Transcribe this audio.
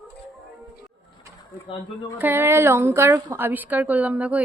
এখানে আমরা লঙ্কার আবিষ্কার করলাম, দেখো।